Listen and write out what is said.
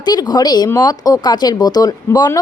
হাতির ঘরে মদ ও কাচের বোতল। বন্য।